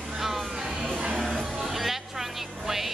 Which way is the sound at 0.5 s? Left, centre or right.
Right.